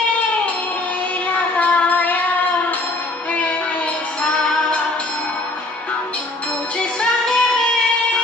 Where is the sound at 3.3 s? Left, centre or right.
Left.